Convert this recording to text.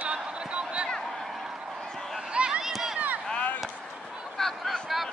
Andere kant, hè.